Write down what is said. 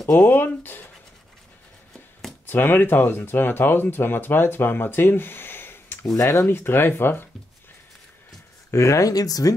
Und zweimal die 1000, zweimal 1000, zweimal 2, zweimal 10. Leider nicht dreifach. Rein ins